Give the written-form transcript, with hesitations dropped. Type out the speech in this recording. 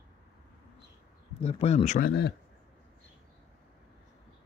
The worms right there.